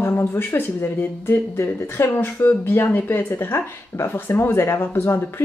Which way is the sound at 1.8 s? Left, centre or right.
Left.